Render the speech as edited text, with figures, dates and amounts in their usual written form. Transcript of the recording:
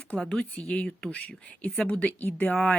Вкладу цією туш'ю. І це буде ідеально.